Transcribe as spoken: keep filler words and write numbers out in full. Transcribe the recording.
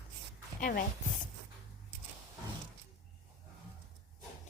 Evet.